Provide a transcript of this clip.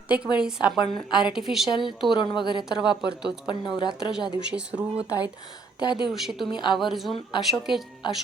प्रत्येक वेळेस आपण आर्टिफिशियल तोरण वगैरे तर वापरतोच, पण नवरात्र ज्या दिवशी सुरू होत आहेत त्या दिवशी तुम्ही आवर्जून अशोक.